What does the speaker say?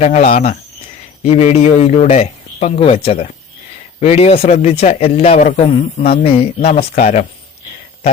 വിവരങ്ങളാണ് ഈ വീഡിയോയിലൂടെ പങ്കുവച്ചത്. വീഡിയോ ശ്രദ്ധിച്ച എല്ലാവർക്കും നന്ദി, നമസ്കാരം.